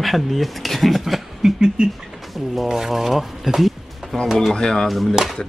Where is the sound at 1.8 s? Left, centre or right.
Right.